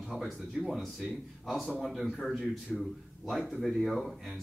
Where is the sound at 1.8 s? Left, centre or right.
Centre.